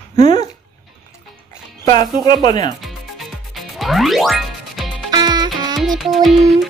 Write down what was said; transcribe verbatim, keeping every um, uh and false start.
หืม ปลาสุกแล้วบ่เนี่ย อาหารญี่ปุ่น